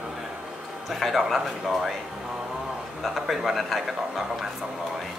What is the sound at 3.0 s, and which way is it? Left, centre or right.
A man's voice, centre.